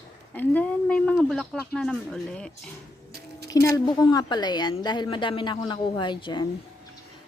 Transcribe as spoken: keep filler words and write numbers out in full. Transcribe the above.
And then, may mga bulaklak na naman uli. Kinalbo ko nga pala yan dahil madami na akong nakuha dyan.